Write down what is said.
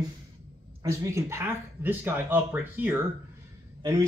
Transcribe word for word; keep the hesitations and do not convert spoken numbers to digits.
Is we can pack this guy up right here, and we